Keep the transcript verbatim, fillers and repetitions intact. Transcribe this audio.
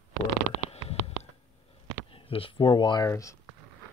Four, there's four wires.